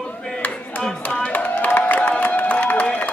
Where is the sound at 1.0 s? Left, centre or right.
Left.